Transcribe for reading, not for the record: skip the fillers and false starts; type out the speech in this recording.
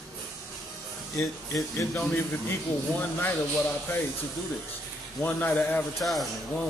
It don't even equal one night of what I paid to do this. One night of advertising, one